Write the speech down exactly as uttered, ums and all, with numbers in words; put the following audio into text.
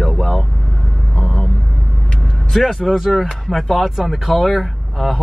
Go well. Um, so yeah, so those are my thoughts on the color. Uh,